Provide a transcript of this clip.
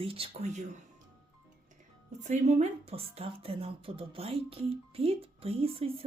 Водичкою. У цей момент поставте нам вподобайки, підписуйтесь.